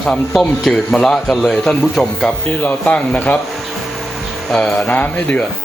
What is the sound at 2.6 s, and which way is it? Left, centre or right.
Speech, left.